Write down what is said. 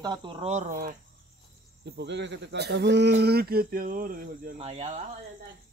Está tu rorro. ¿Y por qué crees que te canta? Ay, que te adoro, dijo el diablo. Allá abajo de andar.